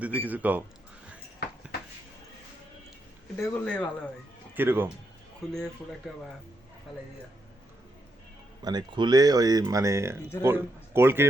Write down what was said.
দিতে কিছু কও। এটা করলে ভালো হয়। কিরকম? খুলে প্রোডাক্টটা বা ফালাই দিয়া। মানে খুলে ওই মানে কোল্ড ক্রিম।